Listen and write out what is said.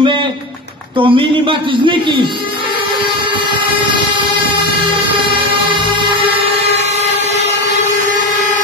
Το μήνυμα της νίκης.